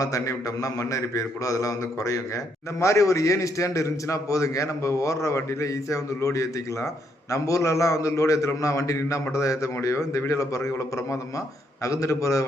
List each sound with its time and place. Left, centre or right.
0.0 s a man's voice: left